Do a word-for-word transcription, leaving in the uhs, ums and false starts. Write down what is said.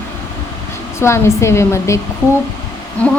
स्वामी सेवेमध्ये खूप.